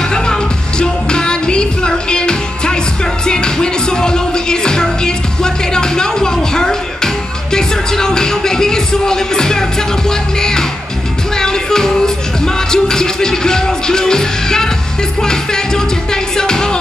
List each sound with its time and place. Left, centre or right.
0.1 s music: centre